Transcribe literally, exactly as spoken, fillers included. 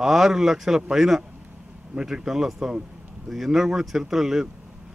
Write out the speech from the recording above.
ఆరు లక్షల పైన మెట్రిక్ టన్నులు వస్తూ ఉంది. అది ఎన్నడూ కూడా చరిత్ర లేదు.